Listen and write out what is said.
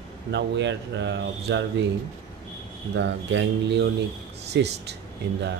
Now we are observing the ganglionic cyst in the